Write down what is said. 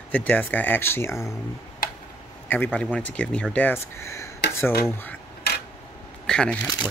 The desk, I actually, everybody wanted to give me her desk. So kind of.